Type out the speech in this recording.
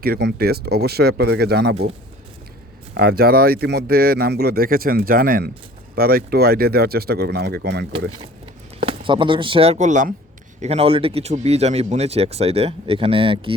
কীরকম টেস্ট, অবশ্যই আপনাদেরকে জানাবো। আর যারা ইতিমধ্যে নামগুলো দেখেছেন, জানেন, তারা একটু আইডিয়া দেওয়ার চেষ্টা করবেন আমাকে কমেন্ট করে। সো আপনাদেরকে শেয়ার করলাম। এখানে অলরেডি কিছু বীজ আমি বুনেছি এক সাইডে। এখানে কি